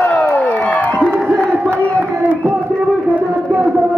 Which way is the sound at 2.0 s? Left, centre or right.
Right.